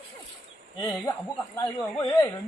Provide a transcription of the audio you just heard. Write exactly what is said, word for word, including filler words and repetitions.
ए हे अबो कसला आहे तो, अबो, ए.